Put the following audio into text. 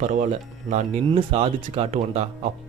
பரவாயில்ல, நான் நின்று சாதிச்சு காட்டுவேன்டா.